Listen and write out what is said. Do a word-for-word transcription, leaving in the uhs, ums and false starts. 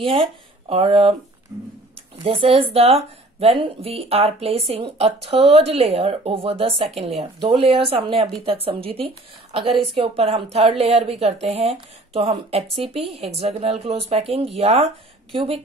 है और this is the when we are placing a third layer over the second layer. दो layers हमने अभी तक समझी थी। अगर इसके ऊपर हम थर्ड लेयर भी करते हैं तो हम H C P, hexagonal close packing या क्यूबिक।